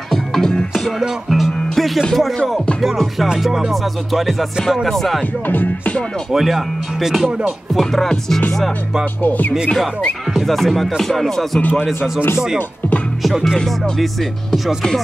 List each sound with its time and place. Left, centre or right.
0.1 s music: centre
0.9 s music: centre
6.3 s speech: centre
7.8 s music: centre
9.2 s music: left
10.3 s music: centre
13.2 s music: centre